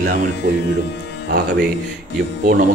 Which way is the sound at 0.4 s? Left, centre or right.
Right.